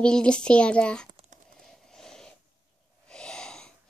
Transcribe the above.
Bilgisayarı.